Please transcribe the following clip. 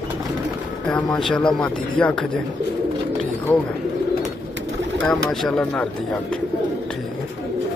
ایہہ ماشاءاللہ مادی دی اکھ جے، ٹھیک ہو گیا۔ ایہہ ماشاءاللہ نر دی اکھ، ٹھیک اے۔